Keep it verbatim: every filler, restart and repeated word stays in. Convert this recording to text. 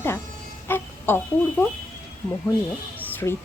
এক অপূর্ব মোহনীয় স্মৃতি।